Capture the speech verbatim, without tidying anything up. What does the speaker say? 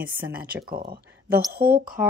Is symmetrical. The whole card.